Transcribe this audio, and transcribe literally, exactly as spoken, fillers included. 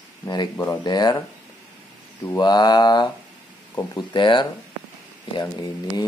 Merek Brother, dua komputer, yang ini.